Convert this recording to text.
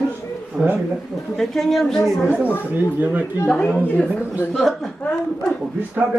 Erken gelmişsin sen. İyi, yemek iyi. Biz tabii.